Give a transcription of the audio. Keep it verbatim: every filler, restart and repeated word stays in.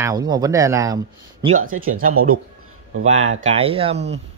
Nhưng mà vấn đề là nhựa sẽ chuyển sang màu đục và cái um,